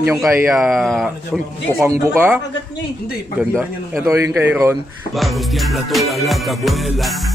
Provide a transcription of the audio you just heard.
Yung kay uy, bukang buka. Ganda. Ito yung kay Ron. Bajos tiembla toda la cabuela.